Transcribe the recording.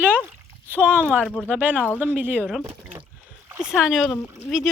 Soğan var burada. Ben aldım biliyorum. Bir saniye oğlum. Video.